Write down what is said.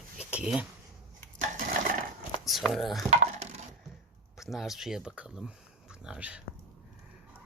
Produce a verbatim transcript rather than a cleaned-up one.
İki. Sonra Pınar suya bakalım. Pınar.